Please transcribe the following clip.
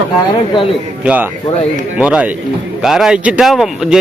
ആ മൊറായി. കയറ് അയച്ചിട്ടാ.